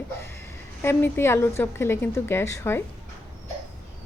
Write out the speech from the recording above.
এমনিতেই আলুর চপ খেলে কিন্তু গ্যাস হয়।